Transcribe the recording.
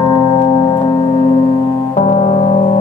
(no speech)